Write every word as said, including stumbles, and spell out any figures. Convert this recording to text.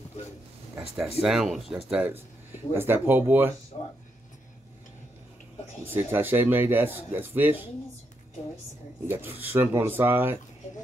That's that sandwich. That's that. That's that po' boy. You see Tashay made that. That's fish. You got the shrimp on the side.